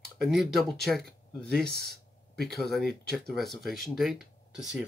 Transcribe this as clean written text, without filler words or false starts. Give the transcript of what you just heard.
I need to double check this because I need to check the reservation date to see if